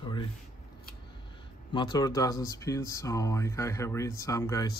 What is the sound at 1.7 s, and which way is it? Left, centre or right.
Speech, centre.